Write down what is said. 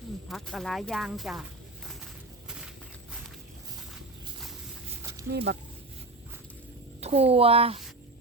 ผักก็หลายอย่างจ้ะ มีบัก ถั่ว